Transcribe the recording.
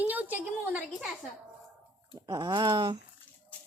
ഇനി ഉച്ചയ്ക്ക് 3:30-ക്ക് ശേഷം. ആ.